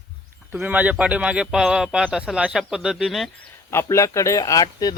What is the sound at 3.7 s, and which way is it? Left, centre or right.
Speech, left.